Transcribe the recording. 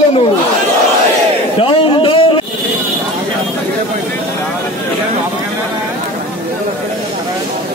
Down down.